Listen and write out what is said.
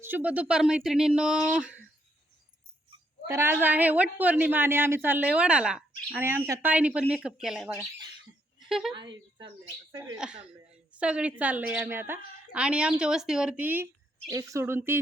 शुभ दुपार मैत्रिणींनो. तर आज आहे वट पौर्णिमा आणि आम्ही चाललोय वडाला आणि आमच्या ताईनी पण मेकअप केलाय बघा. सगळीच चाललोय आम्ही आता. आणि आमच्या वस्तीवरती एक सोडून तीन.